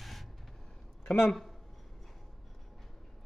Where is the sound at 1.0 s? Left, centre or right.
Left.